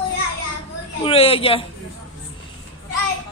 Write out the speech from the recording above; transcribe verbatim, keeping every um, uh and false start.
Buraya gel.